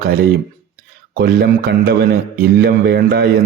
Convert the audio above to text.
കലയും. കൊല്ലം കണ്ടവന് ഇല്ലം വേണ്ട.